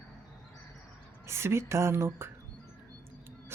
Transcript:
Світанок.